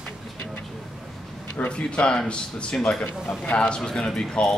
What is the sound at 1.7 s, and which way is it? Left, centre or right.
Speech, left.